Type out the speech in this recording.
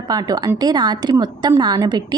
పాటు అంటే రాత్రి మొత్తం నానబెట్టి.